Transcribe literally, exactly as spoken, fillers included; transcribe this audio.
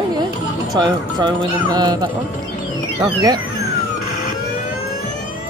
Yeah, try, try and win them uh, that one. Don't forget.